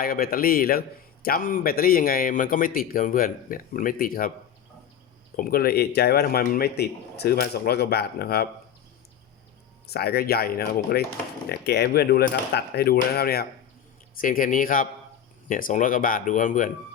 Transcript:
กับแบตเตอรี่แล้วจ้ำแบตเตอรี่ยังไงมันก็ไม่ติดครับเพื่อนๆเนี่ยมันไม่ติดครับ ผมก็เลยเอะใจว่าทำไมมันไม่ติดซื้อมา200กว่าบาทนะครับ สายก็ใหญ่นะครับ ผมก็เลยเนี่ยแกะให้เพื่อนดูเลยครับ ตัดให้ดูแล้วนะครับเนี่ย เส้นแค่นี้ครับเนี่ย200กว่าบาทดูครับเพื่อน